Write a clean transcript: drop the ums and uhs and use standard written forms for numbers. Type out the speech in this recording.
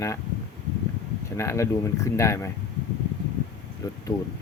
นะ ชนะแล้วดูมันขึ้นได้ไหม หลุดตูด